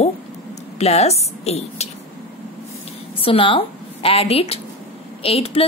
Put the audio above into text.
Plus 8. So now add it. 8 plus